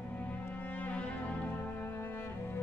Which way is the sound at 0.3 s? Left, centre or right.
Left.